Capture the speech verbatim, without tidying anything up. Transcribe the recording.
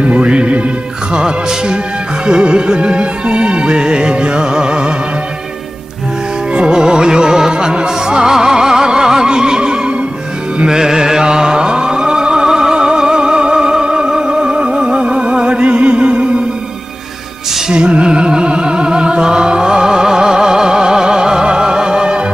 물같이 흐른 후에야 고요한 사랑이 메아리 친다.